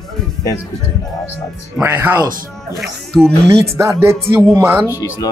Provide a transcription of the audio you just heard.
Let's go to the house. My house? Yes. To meet that dirty woman? She's not.